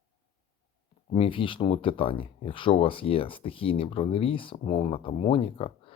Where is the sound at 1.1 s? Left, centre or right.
Centre.